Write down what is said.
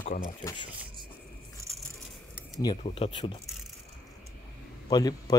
Она у тебя сейчас. Нет, вот отсюда. По